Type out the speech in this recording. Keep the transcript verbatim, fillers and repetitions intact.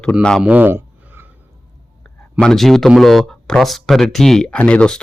మన జీవితంలో ప్రాస్పెరిటీ అనేది వస్తుంది.